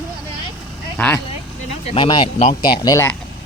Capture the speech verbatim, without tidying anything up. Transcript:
ฮะ ไม่ไม่น้องแกะนี่แหละ